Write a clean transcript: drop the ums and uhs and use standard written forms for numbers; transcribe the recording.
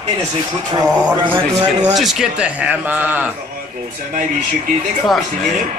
Ennis who put through. Oh, look at that, look at that. Just get the hammer. So maybe you should give. They've got Christian in him.